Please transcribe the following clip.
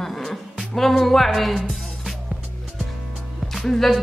Vraiment واعرين. لذاذ.